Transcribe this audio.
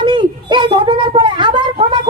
আমি এই ঘটনার পরে আবার ক্ষমা।